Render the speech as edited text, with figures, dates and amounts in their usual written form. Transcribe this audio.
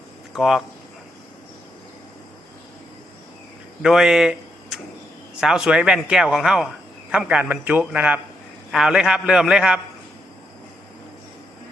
กรอก โดย สาวสวยแว่นแก้วของเฮาทำการบรรจุนะครับเอาเลยครับ เริ่มเลยครับ